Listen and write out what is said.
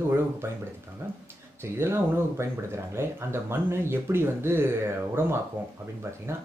உழவுக்கு பயன்படுத்திப்பாங்க. ஸோ இதெல்லாம் உணவுக்கு பயன்படுத்துகிறாங்களே, அந்த மண்ணை எப்படி வந்து உரமாக்கும் அப்படின்னு பார்த்தீங்கன்னா,